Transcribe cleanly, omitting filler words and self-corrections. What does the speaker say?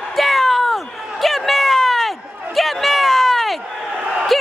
Down! Get mad! Get mad!